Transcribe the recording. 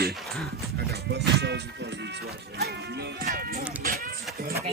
I got busted souls and police watching, you know?